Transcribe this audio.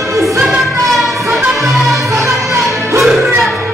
Zapata, zapata, zapata.